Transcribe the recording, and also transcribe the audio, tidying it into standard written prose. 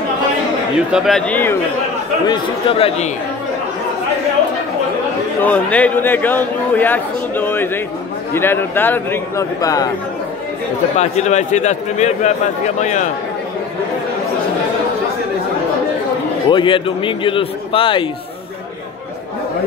E o Sobradinho, conheci o Sobradinho. Torneio do Negão do Riacho Fundo 2, hein? Direto da Drink Nosso Bar. Essa partida vai ser das primeiras que vai partir amanhã. Hoje é domingo, dia dos pais.